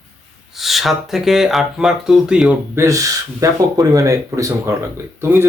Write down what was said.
7 থেকে 8 মার্ক তুলতেই ওর বেশ ব্যাপক পরিমাণে পরিশ্রম করা লাগবে। তুমি।